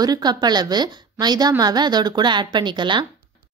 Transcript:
1 cup அளவு மைதா மாவை அதோடு கூட ஆட் பண்ணிக்கலாம்.